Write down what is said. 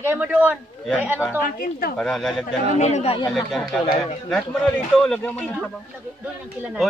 Lagay mo doon. Yan, Ay, ano to? Akin to. Para lalagyan May lagayan. Lalagyan ng lagayan. Lahat mo na rito, lagyan mo ng sabaw. Doon yung kila.